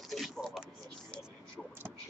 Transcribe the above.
Baseball on ESPN. Dave Shulman.